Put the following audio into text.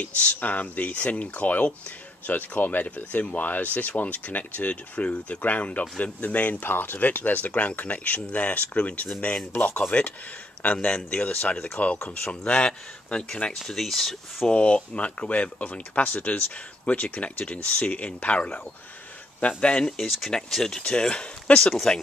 It's the thin coil, so it's a coil made up of the thin wires. This one's connected through the ground of the main part of it. There's the ground connection there, screw into the main block of it, and then the other side of the coil comes from there, then connects to these four microwave oven capacitors, which are connected in parallel. That then is connected to this little thing.